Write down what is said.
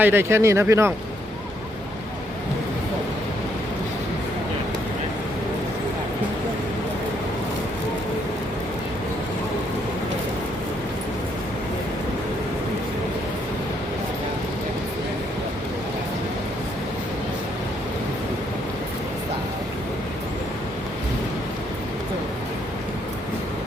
ได้แค่นี้นะพี่น้อง